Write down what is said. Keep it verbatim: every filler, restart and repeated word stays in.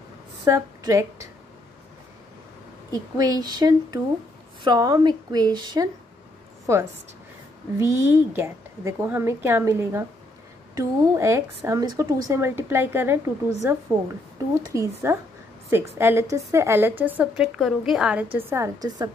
Subtract equation two from equation first, we get, देखो हमें क्या मिलेगा, टू एक्स, हम इसको टू से मल्टीप्लाई कर रहे हैं, two two ज़ा four, two three ज़ा six. L H S से L H S subtract करोगे, R H S से R H S.